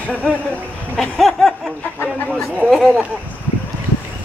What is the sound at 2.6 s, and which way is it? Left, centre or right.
Speech, centre.